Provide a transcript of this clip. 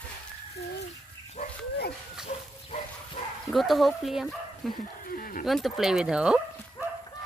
Go to Hope, Liam. You want to play with Hope?